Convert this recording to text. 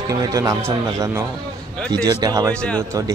মই এতিয়া নাম চাম নাজানো, ভিডিঅ'ত দেখা পাইছিলোঁ তো।